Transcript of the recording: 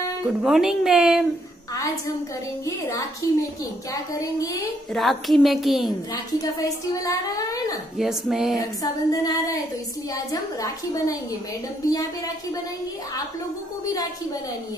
Good morning ma'am. आज हम करेंगे राखी मेकिंग। क्या करेंगे? राखी मेकिंग। राखी का फेस्टिवल आ रहा है ना? Yes ma'am. Rakshabandhan आ रहा है, तो इसलिए आज हम राखी बनाएंगे। मैडम भी यहाँ पे राखी बनाएंगे, आप लोगों को भी राखी बनानी है।